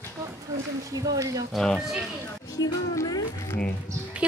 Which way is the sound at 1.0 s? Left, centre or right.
Right.